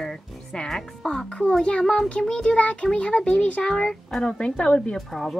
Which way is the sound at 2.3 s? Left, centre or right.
Left.